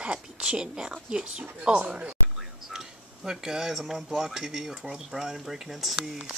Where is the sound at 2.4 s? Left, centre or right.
Centre.